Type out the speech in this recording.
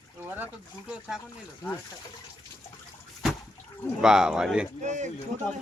ওরা তো দুটো ছাগল নিল। বাবা রে।